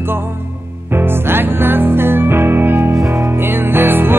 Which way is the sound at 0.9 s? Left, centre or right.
Right.